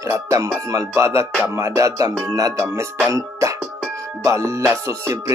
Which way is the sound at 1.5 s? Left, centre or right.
Right.